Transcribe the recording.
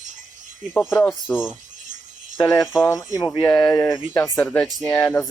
I po prostu telefon i mówię: witam serdecznie, nazywam